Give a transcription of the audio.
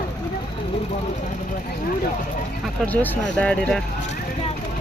అక్కడ చూస్తున్నా డాడీరా.